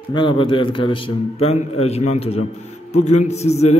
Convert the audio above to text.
Merhaba değerli kardeşlerim, ben Ercüment Hocam. Bugün sizlere